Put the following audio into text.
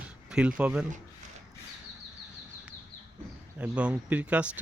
Feel পাবেন। এবং precast.